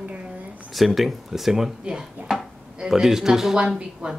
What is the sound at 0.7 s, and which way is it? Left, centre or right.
A woman's voice, centre.